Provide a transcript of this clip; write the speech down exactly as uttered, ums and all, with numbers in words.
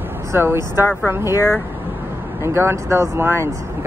So we start from here and go into those lines.